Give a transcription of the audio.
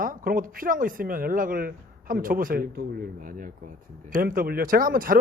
그런 것도 필요한 거 있으면 연락을 한번 줘보세요. BMW를 많이 할 것 같은데. BMW 제가 한번 자료.